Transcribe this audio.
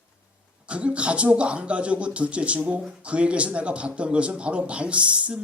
그걸 가져오고 안 가져오고 둘째치고 그에게서 내가 봤던 것은 바로 말씀.